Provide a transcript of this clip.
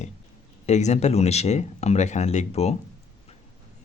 Example 19-এ আমরা এখানে লিখব।